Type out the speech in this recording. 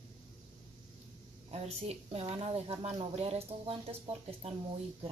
A ver si me van a dejar manobrear estos guantes porque están muy grandes.